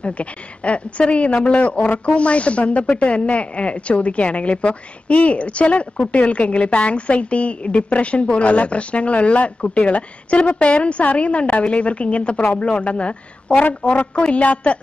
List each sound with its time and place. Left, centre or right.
0.0 s speech: left
14.1 s speech: left